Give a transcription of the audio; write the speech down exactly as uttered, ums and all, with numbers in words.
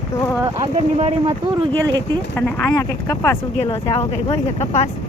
તો આગળની વાડીમાં તુર ઉગેલી હતી અને અહીંયા કંઈક કપાસ ઉગેલો છે. આવો કંઈક હોય છે કપાસ.